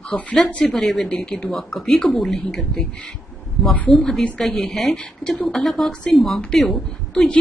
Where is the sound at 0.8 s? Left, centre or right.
Centre.